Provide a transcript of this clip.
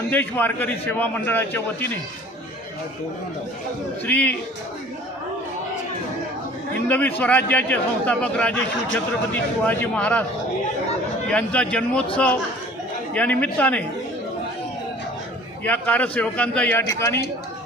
खानदेश वारकरी सेवा मंडळाच्या वतीने श्री हिंदवी स्वराज्याचे संस्थापक राजे शिवछत्रपती शिवाजी महाराज यांचा जन्मोत्सव या निमित्ताने या कारसेवकांचा या ठिकाणी.